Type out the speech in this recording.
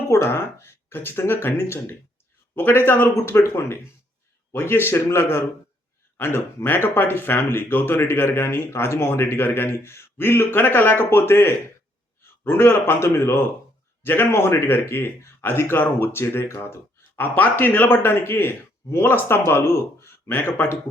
కూడా ఖచ్చితంగా ఖండించండి. ఒకటైతే అందరూ గుర్తుపెట్టుకోండి, వైఎస్ షర్మిల గారు అండ్ మేకపాటి ఫ్యామిలీ, గౌతమ్ రెడ్డి గారు కానీ రాజమోహన్ రెడ్డి గారు కానీ, వీళ్ళు కనుక లేకపోతే 2019లో జగన్మోహన్ రెడ్డి గారికి అధికారం వచ్చేదే కాదు. ఆ పార్టీ నిలబడ్డానికి మూల స్తంభాలు మేకపాటి.